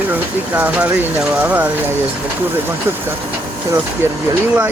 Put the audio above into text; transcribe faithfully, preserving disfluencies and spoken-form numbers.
Robotnika awaryjne, bo awaria jest, bo kurde końcówka się rozpierdzieliła.